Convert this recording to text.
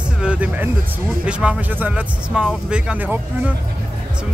Festival dem Ende zu. Ich mache mich jetzt ein letztes Mal auf den Weg an die Hauptbühne zum